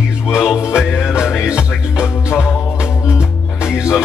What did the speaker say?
He's well fed and he's 6 foot tall, and he's a